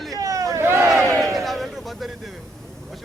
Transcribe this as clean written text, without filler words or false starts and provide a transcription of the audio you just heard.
ಅವರಿಗೆ ನಾವೆಲ್ಲರೂ ಬದ್ಧರಿದ್ದೇವೆ.